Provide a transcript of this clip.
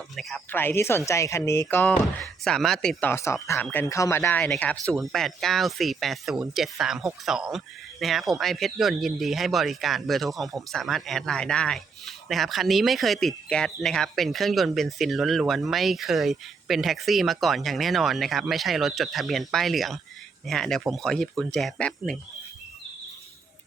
นะครับใครที่สนใจคันนี้ก็สามารถติดต่อสอบถามกันเข้ามาได้นะครับ 0894807362 นะฮะผมไอเพชรยนต์ยินดีให้บริการเบอร์โทรของผมสามารถ add ไลน์ได้นะครับคันนี้ไม่เคยติดแก๊สนะครับเป็นเครื่องยนต์เบนซินล้วนๆ ไม่เคยเป็นแท็กซี่มาก่อนอย่างแน่นอนนะครับไม่ใช่รถจดทะเบียนป้ายเหลืองนะฮะเดี๋ยวผมขอหยิบกุญแจแป๊บหนึ่ง